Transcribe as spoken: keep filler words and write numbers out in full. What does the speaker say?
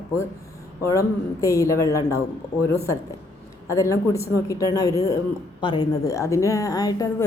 Cup ഓളം തേയില വെള്ളം ഉണ്ടാവും ഓരോ സ്ഥലത്ത്. അതെല്ലാം കുടിച്ച് നോക്കിയിട്ടാണ് അവർ പറയുന്നത്. അതിന് ആയിട്ടത്.